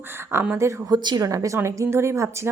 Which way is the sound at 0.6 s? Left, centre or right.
Right.